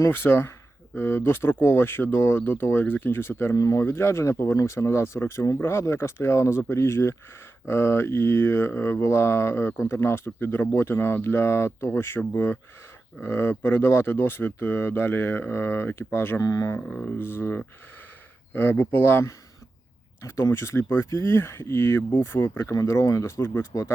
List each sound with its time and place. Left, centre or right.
0.1 s speech: left
3.5 s speech: left
16.4 s speech: left
16.8 s a sound: centre
17.2 s speech: left
22.9 s speech: left